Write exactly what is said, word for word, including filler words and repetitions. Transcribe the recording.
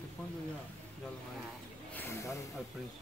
¿Cuándo ya, ya los mandaron al principio?